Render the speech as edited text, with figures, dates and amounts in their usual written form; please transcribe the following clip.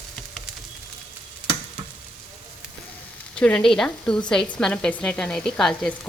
చూడండి, ఇలా 2 సైడ్స్ మనం పెసరట్టు అనేది కాల్ చేసుకోవాలి.